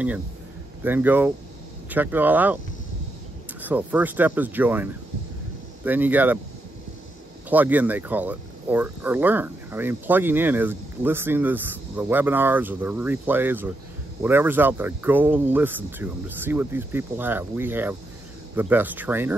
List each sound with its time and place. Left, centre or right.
0.8 s speech: centre
3.6 s speech: centre
5.9 s speech: centre
7.4 s speech: centre